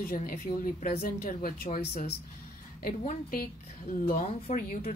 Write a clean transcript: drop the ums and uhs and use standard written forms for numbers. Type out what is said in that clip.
If you will be presented with choices, it won't take long for you to